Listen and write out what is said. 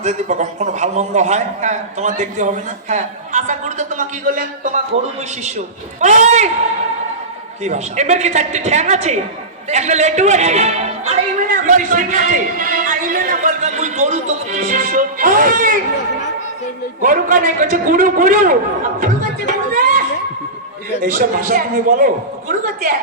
যদি কোনো ভালো মন্দ হয়, হ্যাঁ। তোমার দেখতে হবে না? হ্যাঁ। আচ্ছা গুরুদেব, তোমার কি করলেন? তোমার গরু মুই শিষ্য। ওই! কি ভাষা? এবার কি চারটে ঠ্যাং আছে, একটা লেটু আছে, আরে ইমে না দুটি শিং আছে। আর ইমে না বলবা মুই গরু তোমার শিষ্য। ওই! গরু কানে কইছে গুরু গুরু। গুরু কাছে গুরু রে। এইসব ভাষা তুমি বলো? গুরু কাছে।